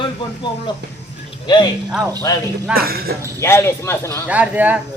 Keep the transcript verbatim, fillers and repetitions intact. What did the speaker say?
பொண்ணு போ உள்ள. ஏய், வாடி. யாரு சிம்மாசனம்? யாருது?